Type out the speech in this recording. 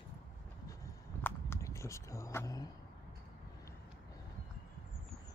Nicholas Carr.